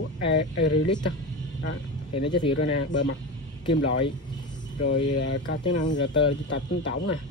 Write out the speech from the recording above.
Acrylic đó. Thì nó giới thiệu ra nè, bề mặt kim loại, rồi các chức năng GT chúng ta tính tổng nè.